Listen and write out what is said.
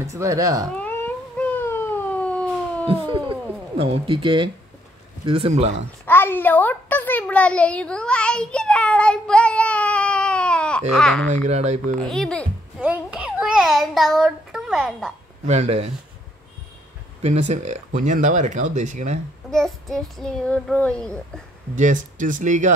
കാണിച്ചു തരാ, നോക്കിക്കേ. ഇത് സിമ്പിളാണോ? അല്ല, ഒട്ടും സിമ്പിൾ അല്ല. ഇത് ഭയങ്കര ആടായിപ്പോയേ. ഏതാണ് ഭയങ്കര ആടായി പോയത്? ഇത് എനിക്കിത് വേണ്ട, ഒട്ടും വേണ്ട. വേണ്ടേ? പിന്നെ കുഞ്ഞെന്താ വരക്കാൻ ഉദ്ദേശിക്കണേ? Justice League drawing. Justice League.